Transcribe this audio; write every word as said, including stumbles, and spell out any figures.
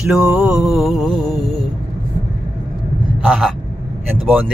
ఆహా, ఎంత బాగుంది.